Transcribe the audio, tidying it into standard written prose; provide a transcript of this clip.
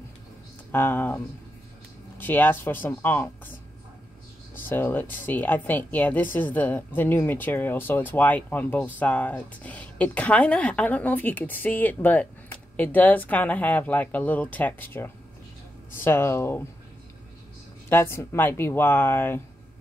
She asked for some onks. So let's see. I think, yeah, this is the new material. So it's white on both sides. It kind of, I don't know if you could see it, but it does kind of have like a little texture. So that's might be why.